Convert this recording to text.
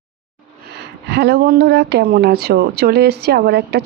Hello বন্ধুরা, কেমন আছো? চলে এসেছি আবার একটা।